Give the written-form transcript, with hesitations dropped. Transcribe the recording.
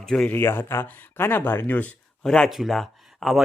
જોઈ રહ્યા હતા કાનાબાર ન્યૂઝ, રાજુલા. આવા.